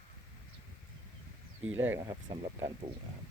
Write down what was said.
ปีแรกนะครับสำหรับการปลูกนะครับ